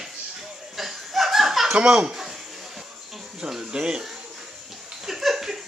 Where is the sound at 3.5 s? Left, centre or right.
Centre.